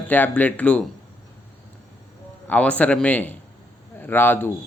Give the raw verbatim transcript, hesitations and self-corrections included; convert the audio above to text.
ట్యాబ్లెట్లు అవసరమే రాదు.